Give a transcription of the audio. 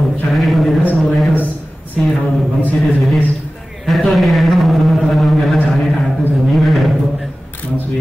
ಚೆನ್ನಾಗಿ ಬಂದಿದೆ. So let us see how once it is release. ಹೆತ್ತೋರಿಗೆ ಹೆಣ್ಣು ಥರ ನಮಗೆಲ್ಲ ಚೆನ್ನಾಗಿ ಕಾಣುತ್ತೆ. ಸೊ ನೀವೇ ಹೇಳಬೇಕು ಒನ್ಸ್.